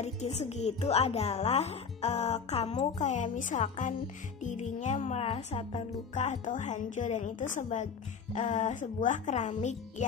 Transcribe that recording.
Kintsugi itu adalah kamu kayak misalkan dirinya merasa terluka atau hancur, dan itu sebuah keramik.